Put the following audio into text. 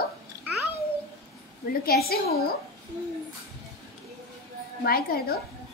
बोलो कैसे हो, बाय कर दो।